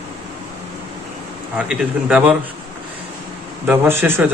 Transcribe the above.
আর এটা যখন ব্যবহার শেষ হয়ে